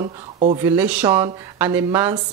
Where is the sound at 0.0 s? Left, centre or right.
Centre.